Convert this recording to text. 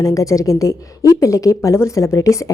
ఘనంగా జరిగింది. ఈ పెళ్లికి పలువురు సెలబ్రిటీస్.